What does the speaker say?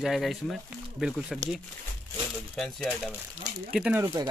जाएगा इसमें। बिल्कुल सर जी। ये लो जी, फैंसी आइटम है। कितने रुपए का?